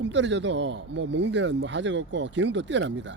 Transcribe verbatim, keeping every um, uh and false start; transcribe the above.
떨어져도 뭐 먹는 데는 뭐 하자가 없고 기능도 뛰어납니다.